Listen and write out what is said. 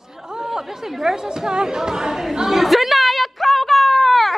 Oh, that's embarrassing, Sky. Zaniah Kroger!